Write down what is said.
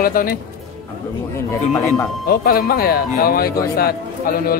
Boleh tahu nih? Abdul Muin dari Palembang. Oh, Palembang ya. Assalamualaikum Ustaz. Alumni.